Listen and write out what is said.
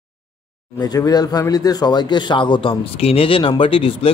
মেচো বিড়াল ফ্যামিলিতে সবাইকে স্বাগতম। স্ক্রিনে যে নাম্বারটি ডিসপ্লে।